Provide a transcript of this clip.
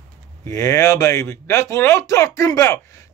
Yeah, baby. That's what I'm talking about.